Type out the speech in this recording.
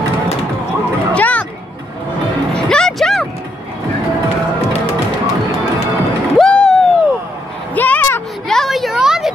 Jump! No, jump! Woo! Yeah! Noah, you're on the